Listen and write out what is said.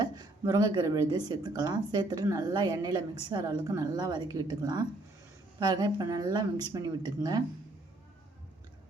முருங்கைக்கீரை விழுது சேர்த்துக்கலாம். சேர்த்துட்டு நல்லா எண்ணெயில் மிக்ஸ் ஆகிற அளவுக்கு நல்லா வதக்கி விட்டுக்கலாம். பாருங்கள், இப்போ நல்லா மிக்ஸ் பண்ணி விட்டுக்குங்க.